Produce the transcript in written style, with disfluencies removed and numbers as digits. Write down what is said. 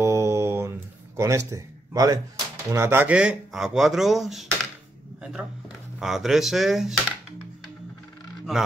Con este, ¿vale? Un ataque a 4. Entro. A 3. No.